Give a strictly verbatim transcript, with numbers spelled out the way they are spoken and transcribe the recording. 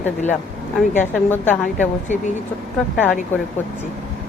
দিলাম। আমি গ্যাসের মধ্যে হাঁড়িটা বসিয়ে দিয়েছি, ছোট্ট একটা হাঁড়ি করে করছি।